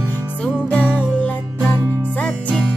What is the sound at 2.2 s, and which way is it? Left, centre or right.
Music, centre.